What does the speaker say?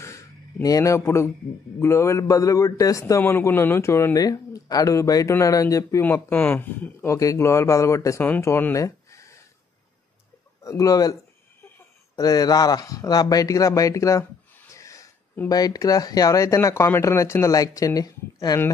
నేను ఇప్పుడు గ్లోవెల్ బదులు కొట్టేస్తాం అనుకున్నాను. చూడండి ఆడు బయట ఉన్నాడు అని చెప్పి మొత్తం ఓకే గ్లోవెల్ బదులు కొట్టేస్తాం. చూడండి గ్లోవెల్ రే రా రా రా బయటికి రా బయటికి రా బయటికి రా. ఎవరైతే నా కామెంటరీ నచ్చిందో లైక్ చేయండి అండ్.